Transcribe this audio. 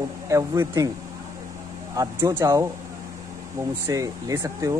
Everything. आप जो चाहो वो मुझसे ले सकते हो।